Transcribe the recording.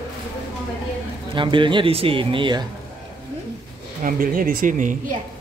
Ngambilnya di sini ya. Ngambilnya di sini. Iya.